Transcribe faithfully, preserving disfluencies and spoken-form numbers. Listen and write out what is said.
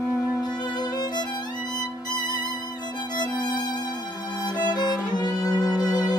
(no speech)